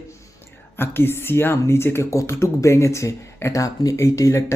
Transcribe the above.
আকি সিয়াম নিজেকে কতটুকু ভেঙেছে, এটা আপনি এই ট্রেইলারটা।